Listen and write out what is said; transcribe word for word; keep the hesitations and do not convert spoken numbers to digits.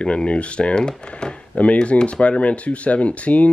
In a newsstand. Amazing Spider-Man two seventeen.